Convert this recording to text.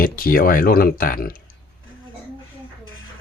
เห็ดขี้อ้อยลงน้ำตาล